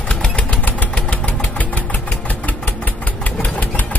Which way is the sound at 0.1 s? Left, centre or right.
Left.